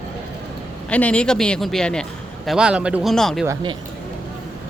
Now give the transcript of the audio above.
ไอ้ในนี้ก็มีคุณเปียเนี่ย แต่ว่าเรามาดูข้างนอกดีกว่านี่